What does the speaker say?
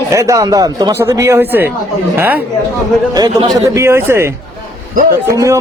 এই দাঁড়ান দাঁড়ান, তোমার সাথে বিয়ে হয়েছে? হ্যাঁ, এই তোমার সাথে বিয়ে হয়েছে? তো তুমিও।